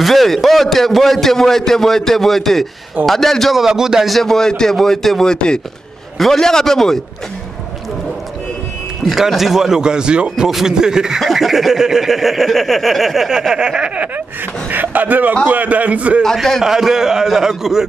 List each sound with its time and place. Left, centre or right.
0.0 s a man's voice: centre
3.5 s speech: centre
4.1 s a man's voice: centre
9.4 s speech: centre
14.7 s a man's voice: right
16.6 s speech: centre